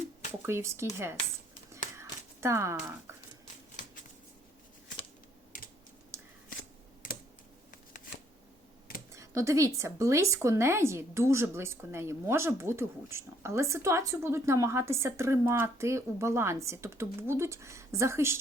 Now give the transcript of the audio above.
По Київській ГЕС. Так. Ну, дивіться, близько неї, дуже близько неї може бути гучно. Але ситуацію будуть намагатися тримати у балансі, тобто будуть захищати.